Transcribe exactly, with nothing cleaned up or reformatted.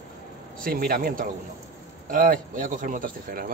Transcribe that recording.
Sin miramiento alguno. Ay, voy a cogerme otras tijeras, ¿vale?